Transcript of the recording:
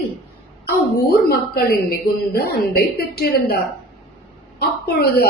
அவ்வூர் மக்களின் மிகுந்த அன்பை பெற்றிருந்தார். அப்பொழுது